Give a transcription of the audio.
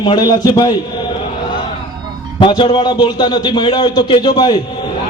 મળેલા છે ભાઈ? પાછળવાળા બોલતા નથી, મળ્યા હોય તો કેજો ભાઈ.